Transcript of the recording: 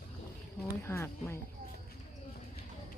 โอ้ย ฮากไม้